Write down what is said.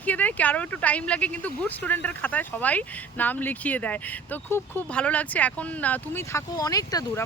লিখিয়ে দেয়, কারো একটু টাইম লাগে, কিন্তু গুড স্টুডেন্টের খাতায় সবাই নাম লিখিয়ে দেয়। তো খুব খুব ভালো লাগছে। এখন তুমি থাকো অনেকটা দূর।